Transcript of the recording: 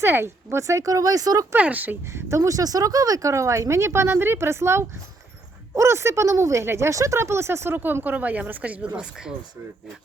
Цей, бо цей коровай 41-й, тому що 40-й коровай мені пан Андрій прислав у розсипаному вигляді. А що трапилося з 40-м короваєм? Розкажіть, будь ласка. Розпався як.